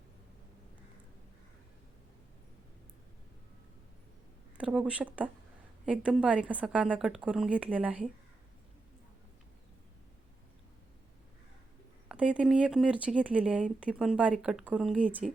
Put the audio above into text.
तर बघू शकता एकदम बारीक असा कांदा कट करून घेतलेला आहे. आता इथे मी एक मिरची घेतलेली आहे, ती पण बारीक कट करून घ्यायची.